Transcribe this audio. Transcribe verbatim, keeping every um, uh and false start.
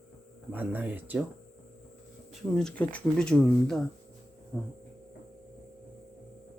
만나겠죠. 지금 이렇게 준비 중입니다. 어.